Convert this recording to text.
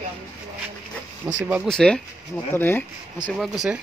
Masih bagus ya motornya, masih bagus ya.